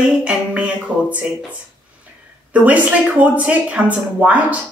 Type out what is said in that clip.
And Mia Cordsets. The Wesley cord set comes in white,